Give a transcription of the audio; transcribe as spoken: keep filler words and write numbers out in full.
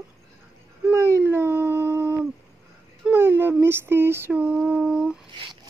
My love. My love, mestizo.